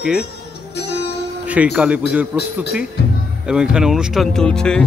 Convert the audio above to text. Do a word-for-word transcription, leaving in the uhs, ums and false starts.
সেই কালী পুজোর প্রস্তুতি এবং এখানে অনুষ্ঠান চলছে।